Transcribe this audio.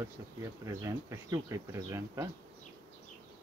Să fie prezent, că știu că e prezentă.